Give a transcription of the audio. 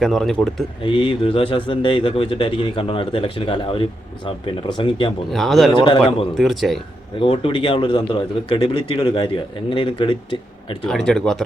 എന്ന് പറഞ്ഞ് കൊടുത്ത്. ഈ ദുരിതാശ്വാസത്തിന്റെ ഇതൊക്കെ വെച്ചിട്ടായിരിക്കും ഈ കണ്ടോ അടുത്ത ഇലക്ഷൻ കാലം അവർ പിന്നെ പ്രസംഗിക്കാൻ പോകുന്നത്. അത് തന്നെ, ഉറപ്പായിട്ടും, തീർച്ചയായും. അതൊക്കെ വോട്ട് പിടിക്കാനുള്ളൊരു തന്ത്രമാണ്. ഇത് ക്രെഡിബിലിറ്റിയുടെ ഒരു കാര്യമാണ്. എങ്ങനെയും ക്രെഡിറ്റ് അടിച്ചെടുക്കും, അത്ര.